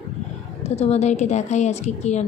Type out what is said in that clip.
তো তোমাদেরকে দেখাই আজকে কী।